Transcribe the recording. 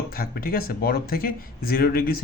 থাকবে, ঠিক আছে? বরফ থেকে 0 ডিগ্রি।